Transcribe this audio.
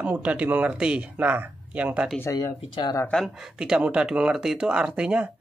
Mudah dimengerti. Nah, yang tadi saya bicarakan tidak mudah dimengerti itu artinya.